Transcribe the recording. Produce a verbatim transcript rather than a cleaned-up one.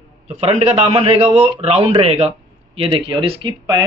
जो फ्रंट का दामन रहेगा वो राउंड रहेगा, ये देखिए। और इसकी पैंट।